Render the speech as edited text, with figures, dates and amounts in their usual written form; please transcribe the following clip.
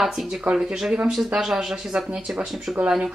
Gdziekolwiek. Jeżeli Wam się zdarza, że się zatniecie właśnie przy goleniu,